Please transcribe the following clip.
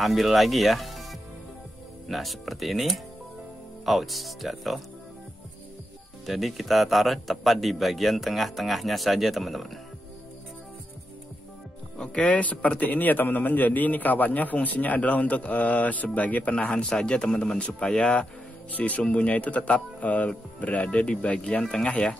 Ambil lagi ya. Nah, seperti ini. Ouch, jatuh. Jadi kita taruh tepat di bagian tengah-tengahnya saja teman-teman. Oke, seperti ini ya teman-teman. Jadi ini kawatnya fungsinya adalah untuk sebagai penahan saja teman-teman, supaya si sumbunya itu tetap berada di bagian tengah ya.